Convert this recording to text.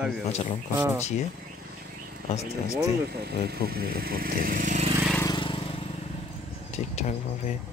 কাঁচা লঙ্কা কুচিয়ে আস্তে আস্তে ওই ঘুগনির ওপর দেবে। ঠিকঠাকভাবে।